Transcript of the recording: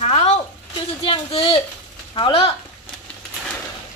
好，就是这样子，好了。